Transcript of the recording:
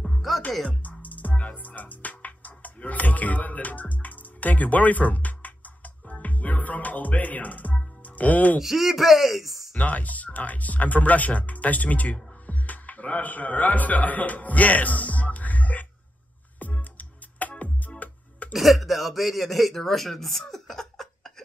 God damn. That's tough. Thank you. Thank you. Where are you from? We're from Albania. Oh. She-base! Nice, nice. I'm from Russia. Nice to meet you. Russia. Russia. Yes. The Albanian hate the Russians.